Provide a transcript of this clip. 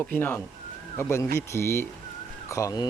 พี่น้องมาเบิ่งวิถี ของ